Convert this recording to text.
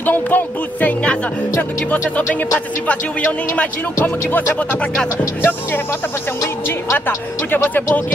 Dou um pombo sem asa, sendo que você só vem e passa esse vazio. E eu nem imagino como que você voltar pra casa. Eu que te revolta, você é um idiota, porque você é burro que